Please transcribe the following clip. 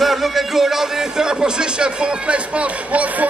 Looking good on the third position, fourth place spot, 1-4.